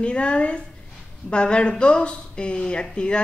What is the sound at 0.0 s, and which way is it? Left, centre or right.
Speech, left.